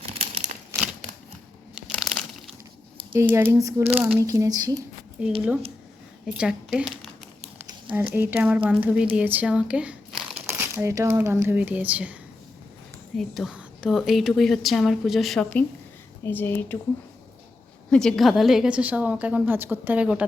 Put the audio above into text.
এই ইয়াররিংসগুলো আমি কিনেছি, এইগুলো, এই চারটে। আর এইটা আমার বান্ধবী দিয়েছে আমাকে, আর এটাও আমার বান্ধবী দিয়েছে। এই তো, তো এইটুকুই হচ্ছে আমার পুজোর শপিং। এই যে এইটুকু, ওই যে গাদা লেগে গেছে সব, আমাকে এখন ভাঁজ করতে হবে গোটা।